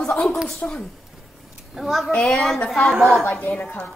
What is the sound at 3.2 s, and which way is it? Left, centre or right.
Speech, left.